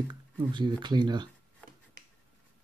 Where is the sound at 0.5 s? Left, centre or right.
Centre.